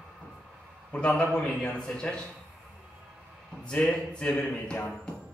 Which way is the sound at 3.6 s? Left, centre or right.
Centre.